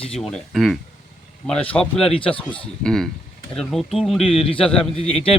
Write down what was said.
জীবনে মানে সবগুলা রিচার্জ করছি, এটা নতুন রিচার্জ আমি দিদি এটাই।